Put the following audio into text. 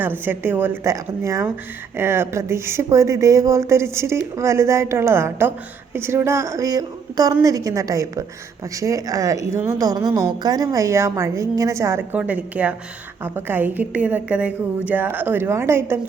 കറിച്ചട്ടി പോലത്തെ. അപ്പം ഞാൻ പ്രതീക്ഷിച്ച് പോയത് ഇതേപോലത്തെ ഒരു ഇച്ചിരി വലുതായിട്ടുള്ളതാണ് കേട്ടോ, ഇച്ചിരി കൂടെ തുറന്നിരിക്കുന്ന ടൈപ്പ്. പക്ഷേ ഇതൊന്നും തുറന്ന് നോക്കാനും വയ്യ, മഴ ഇങ്ങനെ ചാറിക്കൊണ്ടിരിക്കുക. അപ്പോൾ കൈ കിട്ടിയതൊക്കെ ദേ കൂജ, ഒരുപാട് ഐറ്റംസ്.